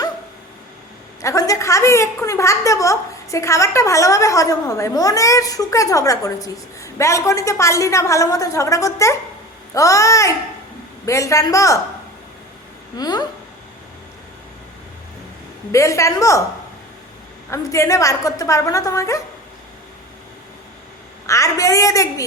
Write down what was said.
এখন যে খাবি, এক্ষুনি ভাত দেবো, সে খাবারটা ভালোভাবে হজম হবে। মনের সুখে ঝগড়া করেছিস, ব্যালকনিতে পারলি না ভালো মতো ঝগড়া করতে। ওই বেল টানবো? বেল টানবো? আমি টেনে বার করতে পারবো না তোমাকে। আর বেরিয়ে দেখবি।